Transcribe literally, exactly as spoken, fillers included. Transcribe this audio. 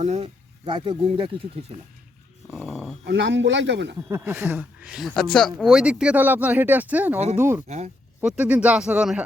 মানে রাতে গুমরা কিছু ঠিকছে না, আর নাম বলাই যাবে না। আচ্ছা, ওই দিক থেকে তাহলে আপনারা হেঁটে আসছেন অত দূর? হ্যাঁ। প্রত্যেকদিন যা আসা করেন?